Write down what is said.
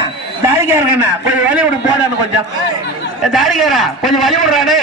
தாடிக்காரங்கண்ணா கொஞ்சம் வழி விடு போடான்னு கொஞ்சம். தாடிக்காரா கொஞ்சம் வழி விடுறானே.